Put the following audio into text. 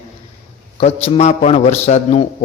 કચ્છમાં પણ વરસાદનું.